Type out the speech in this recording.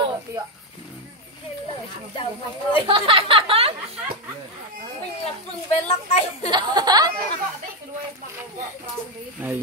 Mình là Phương Vlog đây. Anai.